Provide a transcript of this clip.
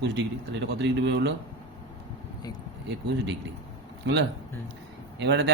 21 degree. তাহলে এটা কত ডিগ্রি বেরোলো? 21 ডিগ্রি, বুঝলো? এবারে।